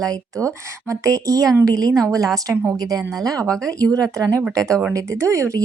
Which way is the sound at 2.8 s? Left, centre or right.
Right.